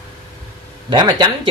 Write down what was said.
Để mà tránh.